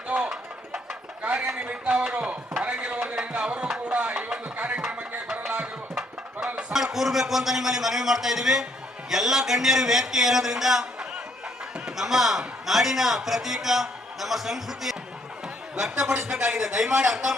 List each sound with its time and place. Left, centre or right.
0.1 s a sound: centre
2.6 s music: centre
3.8 s a sound: right
6.7 s a man's voice: centre
11.9 s a man's voice: centre
15.7 s a man's voice: centre